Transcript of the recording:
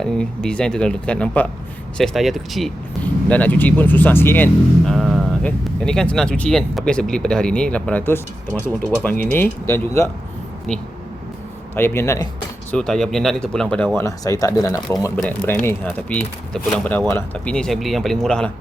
Ni design tu terlalu dekat, nampak saiz tayar tu kecil dan nak cuci pun susah sikit kan. Okay. Yang ni kan senang cuci kan. Apa yang saya beli pada hari ni 800, termasuk untuk valve angin ni dan juga ni tayar punya nut eh. So tayar punya nut ni terpulang pada awak lah. Saya tak adalah nak promote brand ni, tapi terpulang pada awak lah. Tapi ni saya beli yang paling murah lah.